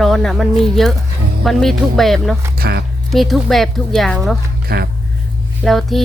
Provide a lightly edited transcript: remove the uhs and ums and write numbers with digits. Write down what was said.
ร้อนอ่ะ มันมีเยอะ มันมีทุกแบบเนาะ ครับ มีทุกแบบทุกอย่างเนาะ ครับ แล้วที่